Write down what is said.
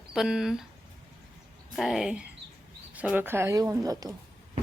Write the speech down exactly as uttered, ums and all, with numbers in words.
पण काय सगळं खा हे होऊन जातो.